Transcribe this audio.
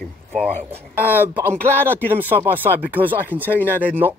Vile. But I'm glad I did them side by side because I can tell you now they're not